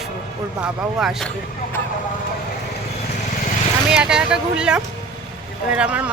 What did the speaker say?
ওর বাবাও আসবে। আমি একা একা ঘুরলাম, এবার আমার।